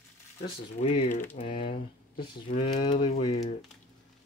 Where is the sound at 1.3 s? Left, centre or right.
Centre.